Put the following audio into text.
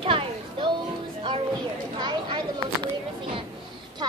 Tires, those are weird. Tires are the most weirdest thing.